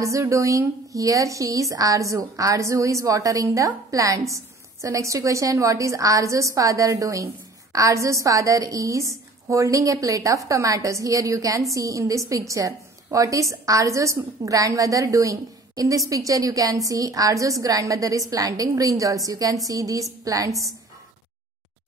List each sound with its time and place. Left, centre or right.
0.0 s a woman's voice: right